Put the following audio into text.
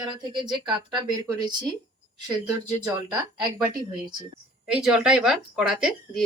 থেকে যে কাতটা বের করেছি, সেদ্ধর যে জলটা এক বাটি হয়েছে, এই জলটা এবার কড়াতে দিয়ে।